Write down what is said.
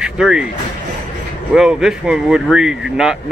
3. Well, this one would read not